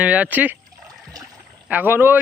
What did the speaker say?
নেমে যাচ্ছি এখন। ওই।